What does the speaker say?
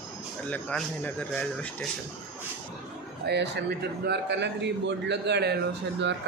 એટલે Gandhinagar railway station. અહીંયા છે મિત્રો દ્વારકા નગરી, બોર્ડ લગાડેલો છે દ્વારકા.